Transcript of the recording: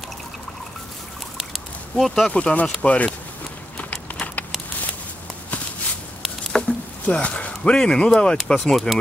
Вот так вот она шпарит. Так, время, ну давайте посмотрим.